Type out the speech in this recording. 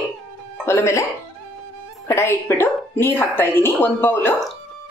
ಒಲೆ ಮೇಲೆ ಕಡಾಯಿ ಇಟ್ಬಿಟ್ಟು ನೀರು ಹಾಕ್ತಾ ಇದ್ದೀನಿ, ಒಂದು ಬೌಲು.